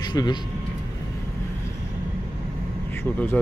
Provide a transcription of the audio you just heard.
Güçlüdür. Şurada özel.